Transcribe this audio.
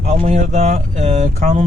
Almanya'da kanun.